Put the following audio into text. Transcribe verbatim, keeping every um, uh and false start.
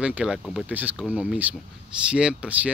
Que la competencia es con uno mismo. Siempre, siempre.